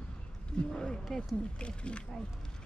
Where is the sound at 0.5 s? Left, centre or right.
Left.